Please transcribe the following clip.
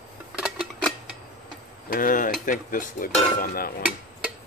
I think this lid goes on that one.